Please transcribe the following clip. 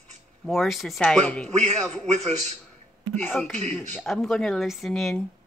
More society. Well, we have with us Ethan Pease. I'm going to listen in.